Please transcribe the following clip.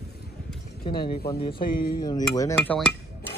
Trên này thì còn gì xây gì buổi hôm nay không xong anh?